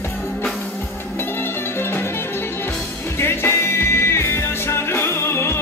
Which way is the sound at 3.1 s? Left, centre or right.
Left.